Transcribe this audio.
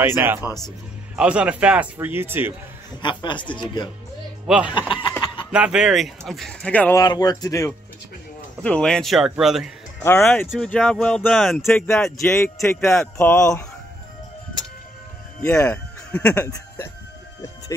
Right now. Possible? I was on a fast for YouTube. How fast did you go? Well, not very. I got a lot of work to do. I'll do a land shark, brother. All right, to a job well done. Take that, Jake. Take that, Paul. Yeah. Take